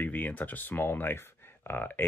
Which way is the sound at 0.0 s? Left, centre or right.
Left.